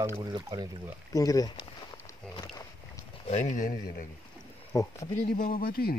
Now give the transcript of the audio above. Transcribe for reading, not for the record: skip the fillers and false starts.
Ganggu di depan itu pula. Pinggirnya. Nah, ini dia lagi. Oh. Tapi dia di bawah batu ini.